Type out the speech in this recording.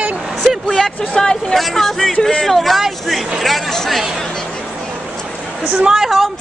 Simply exercising our constitutional rights. Get out of the street. This is my home.